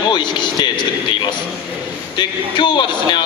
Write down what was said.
を意識して作っています。で、今日はですね、